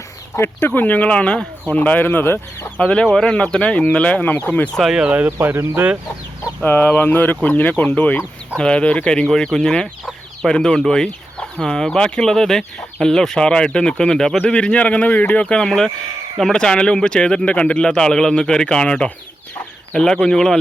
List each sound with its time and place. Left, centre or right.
0.6 s speech: left
2.2 s speech: left
2.7 s speech: centre
3.1 s speech: centre
3.3 s speech: left
5.4 s speech: right
6.7 s speech: left
8.5 s speech: centre